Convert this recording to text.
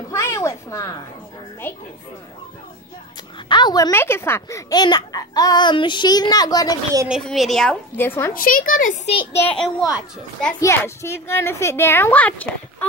Playing with slime. We're making slime. Oh, we're making slime. And she's not going to be in this video. This one. She's going to sit there and watch it. That's yes, she's going to sit there and watch it.